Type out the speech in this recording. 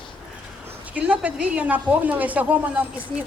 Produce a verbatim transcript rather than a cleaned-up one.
Шкільне подвір'я наповнилося гомоном і сміхом.